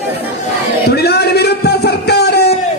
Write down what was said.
തൊഴിലാളി വിരുദ്ധ സർക്കാർ.